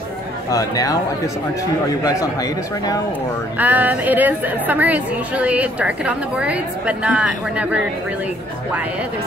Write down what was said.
Now, I guess, are you guys on hiatus right now, or? It is, summer is usually dark on the boards, but not, we're never really quiet. There's